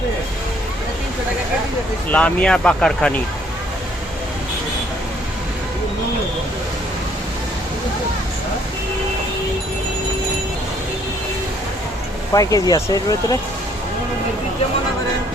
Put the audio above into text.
লামিয়া বাকারখানি। কয় কেজি আছে এর ভিতরে?